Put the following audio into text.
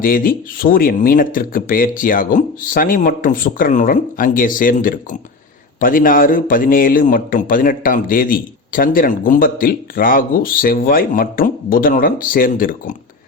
தேதி சூரியன் மீனத்திற்கு பெயர்ச்சியாகும். சனி மற்றும் சுக்கிரனுடன் அங்கே சேர்ந்திருக்கும். 16, 17 மற்றும் 18ஆம் தேதி சந்திரன் கும்பத்தில் ராகு, செவ்வாய் மற்றும் புதனுடன் சேர்ந்திருக்கும்.